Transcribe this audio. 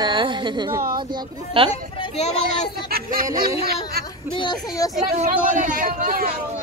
No, doña Cristina. ¿Ah? ¿Qué van a decir? Mira, mira, señor suscriptor.